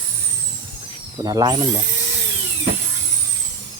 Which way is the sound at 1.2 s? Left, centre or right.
Centre.